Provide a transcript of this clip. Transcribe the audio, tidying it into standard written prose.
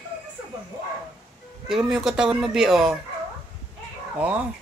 Tingnan mo yung katawan mo, Bi, oh. Oh.